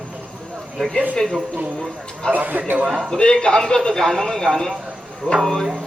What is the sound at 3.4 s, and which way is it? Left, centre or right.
Speech, left.